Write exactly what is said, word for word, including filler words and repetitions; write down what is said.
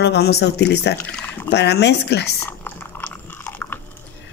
Lo vamos a utilizar para mezclas.